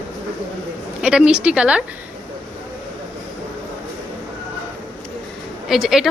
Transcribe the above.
এটা মিষ্টি কালার। এই যে এটা।